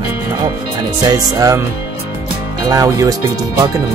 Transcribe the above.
Open that up, and it says allow USB debugging. I'm